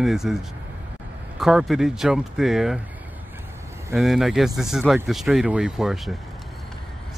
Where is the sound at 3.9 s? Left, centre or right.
Centre.